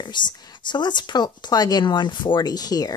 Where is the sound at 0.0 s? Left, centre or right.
Left.